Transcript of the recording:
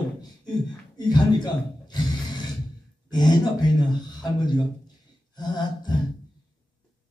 이렇게 하니까 맨 앞에 있는 할머니가 아따.